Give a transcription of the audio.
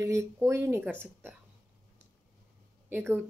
लिए कोई नहीं कर सकता। एक।